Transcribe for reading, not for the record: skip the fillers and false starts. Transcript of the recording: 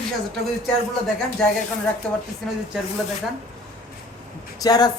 30,000 টাকা। ওই চেয়ারগুলো দেখান, জায়গায় এখন রাখতে পারতেছি না, ওই চেয়ারগুলো দেখান, চেয়ার।